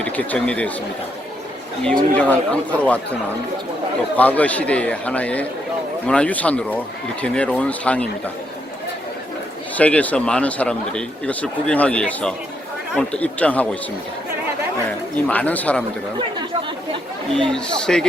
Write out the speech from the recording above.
이렇게 정리되어 있습니다. 이 웅장한 앙코르와트는 또 과거 시대의 하나의 문화유산으로 이렇게 내려온 상입니다. 세계에서 많은 사람들이 이것을 구경하기 위해서 오늘 또 입장하고 있습니다. 이 많은 사람들은 이 세계